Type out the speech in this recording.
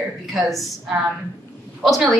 Because ultimately,